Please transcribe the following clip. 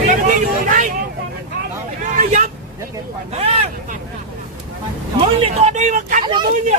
ที่อยู่ไหน ไม่ยับ มึงเนี่ยตัวดีเหมือนกันเนี่ยมึงเนี่ย